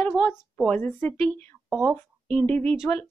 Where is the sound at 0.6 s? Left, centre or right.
Centre.